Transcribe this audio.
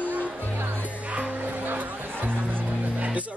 Is